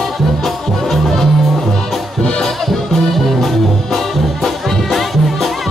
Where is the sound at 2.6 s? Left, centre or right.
Centre.